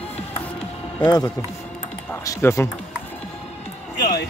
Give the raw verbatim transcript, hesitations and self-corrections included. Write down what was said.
Ja, takk. Æsj, Steffen. Jaj.